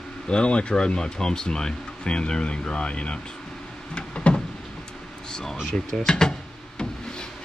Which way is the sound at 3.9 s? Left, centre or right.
Left.